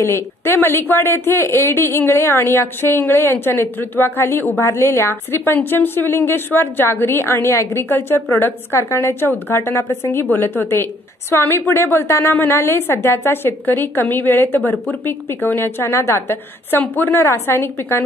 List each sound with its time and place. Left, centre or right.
0.0 s a woman's voice: left